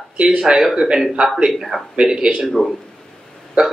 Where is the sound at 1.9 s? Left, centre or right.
Right.